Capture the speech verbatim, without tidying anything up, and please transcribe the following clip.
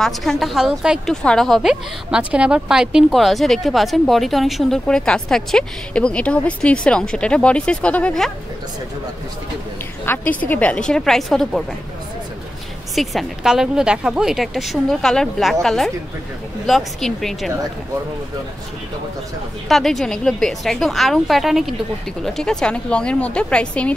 মাঝখানটা হালকা একটু ফাড়া হবে, মাঝখানে আবার পাইপিং করা আছে, দেখতে পাচ্ছেন। বডিতে অনেক সুন্দর করে কাজ থাকছে এবং এটা হবে স্লিভসের অংশটা। এটা বডি সাইজ কত হবে ভাইয়া? আটত্রিশ থেকে বিয়াল্লিশ। এটা প্রাইস কত পড়বে? Six hundred. কালারগুলো দেখাবো। এটা একটা সুন্দর colour, black colour, block skin প্রিন্টের মধ্যে। তাদের জন্য এগুলো বেস্ট, একদম আড়ং প্যাটার্নে কিন্তু কুর্তিগুলো, ঠিক আছে? অনেক লং এর মধ্যে, প্রাইস সেমই।